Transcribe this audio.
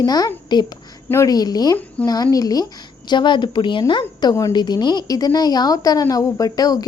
Tip ನೋಡಿ, ಇಲ್ಲಿ ನಾನಿಲ್ಲಿ ಜವಾದ ಪುಡಿಯನ್ನು ತಗೊಂಡಿದ್ದೀನಿ. ಇದನ್ನು ಯಾವ ಥರ ನಾವು ಬಟ್ಟೆ ಒಗೆಯೋ.